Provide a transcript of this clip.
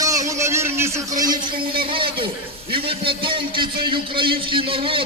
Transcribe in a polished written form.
На вірність українському народу, і ви, подонки, цей український народ.